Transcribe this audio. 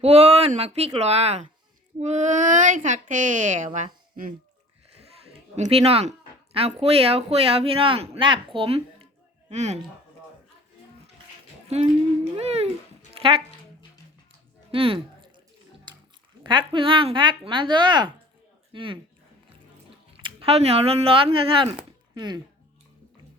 พูนมักพริกหรอ เว้ยคักแท้วะ พี่น้อง เอาคุยเอาคุยเอาพี่น้องลาบขม คัก คักพี่น้องคักมาเด้อ ข้าวเหนียวร้อนๆค่ะท่าน